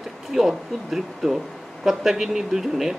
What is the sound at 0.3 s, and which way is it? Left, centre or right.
Speech, centre.